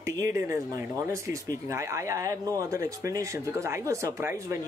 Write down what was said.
Teed in his mind. Honestly speaking, I have no other explanation, because I was surprised when